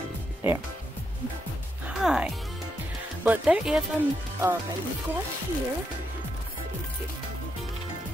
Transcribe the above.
There. Hi. But there is a baby squash here. Let's see.